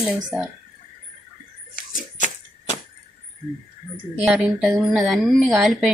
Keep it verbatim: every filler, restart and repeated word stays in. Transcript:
లేవు సార్. ఇంట ఉన్నది అన్ని కాలిపోయి.